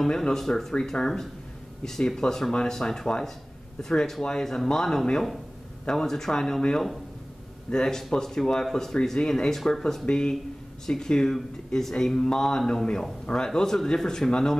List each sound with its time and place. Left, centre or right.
0.0 s a man's voice: centre